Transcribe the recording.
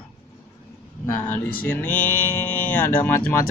Nah, di sini ada macam-macam.